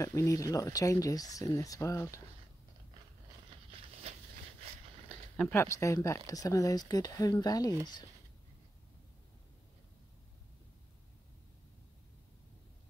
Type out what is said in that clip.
But we need a lot of changes in this world. And perhaps going back to some of those good home values.